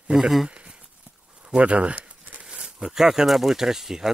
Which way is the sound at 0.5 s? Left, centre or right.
Right.